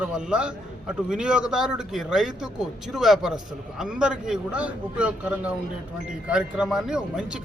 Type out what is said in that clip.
వల్ల అటు వినియోగదారుడికి, రైతుకు, చిరు వ్యాపారస్తులకు అందరికీ కూడా ఉపయోగకరంగా ఉండేటువంటి ఈ కార్యక్రమాన్ని, ఒక మంచి.